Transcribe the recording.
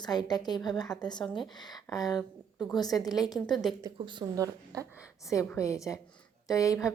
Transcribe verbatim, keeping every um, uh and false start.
সাইডটাকে এইভাবে হাতের সঙ্গে একটু ঘষে দিলেই কিন্তু দেখতে খুব সুন্দর একটা শেপ হয়ে যায়। তো এইভাবে।